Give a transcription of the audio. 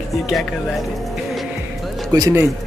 ये क्या कर रहा है? कुछ नहीं।